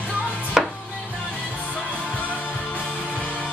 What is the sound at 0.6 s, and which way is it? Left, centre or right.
Chopping, centre.